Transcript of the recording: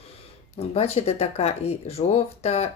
Бачите, така і жовта,